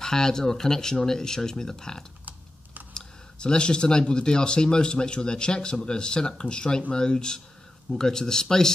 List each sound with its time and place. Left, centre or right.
0.0 s speech: centre